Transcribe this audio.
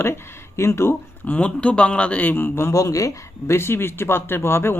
কিন্তু মধ্য বাংলাদেশ বঙ্গে বেশি বৃষ্টিপাতের প্রভাবে।